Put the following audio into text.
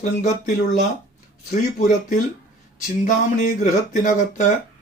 ശൃംഗത്തിലുള്ള ശ്രീപുരത്തിൽ Chintamani ഗൃഹത്തിനകത്ത്.